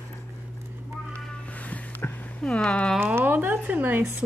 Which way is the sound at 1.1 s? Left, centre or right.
Left.